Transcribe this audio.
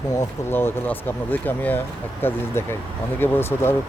রহমতুল্লাহ। আজকে আপনাদেরকে আমি একটা জিনিস দেখাই। অনেকে বলে সৌদি আরব।